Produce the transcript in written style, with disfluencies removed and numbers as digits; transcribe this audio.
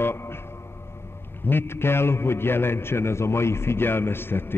Mit kell, hogy jelentsen ez a mai figyelmeztetés?